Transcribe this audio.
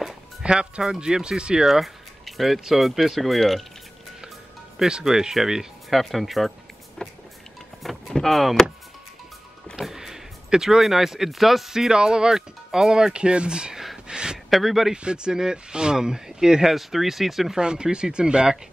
Half-ton GMC Sierra, right? So it's basically a Chevy half-ton truck. It's really nice. It does seat all of our kids. Everybody fits in it. It has 3 seats in front, 3 seats in back.